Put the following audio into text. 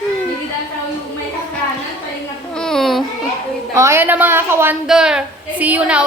Hindi dahil tayo may hagdanan, pahinga. Oh, ayan na mga ka-wonder. See you na.